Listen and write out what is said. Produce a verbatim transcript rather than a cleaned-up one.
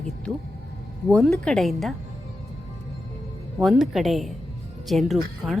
ಇತ್ತು. ಒಂದು ಕಡೆಯಿಂದ ಒಂದು ಕಡೆ ಜನರು ಕಾಣ.